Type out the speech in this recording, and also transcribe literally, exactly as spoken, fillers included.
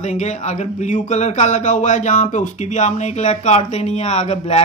देंगे। अगर blue colour का लगा हुआ है जहाँ पे, उसकी भी आपने एक लेग काट देनी है। अगर ब्लैक।